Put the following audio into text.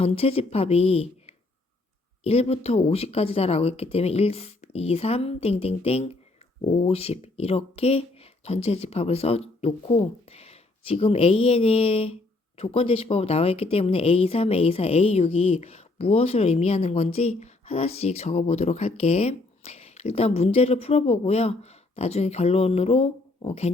전체 집합이 1부터 50까지다 라고 했기 때문에 1, 2, 3, 땡땡땡, 50 이렇게 전체 집합을 써놓고 지금 AN의 조건 제시법 나와 있기 때문에 A3, A4, A6이 무엇을 의미하는 건지 하나씩 적어보도록 할게. 일단 문제를 풀어보고요. 나중에 결론으로 개념.